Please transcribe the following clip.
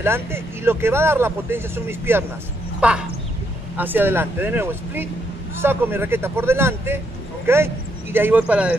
Adelante y lo que va a dar la potencia son mis piernas. ¡Pa! Hacia adelante. De nuevo, split, saco mi raqueta por delante, ¿ok? Y de ahí voy para adelante.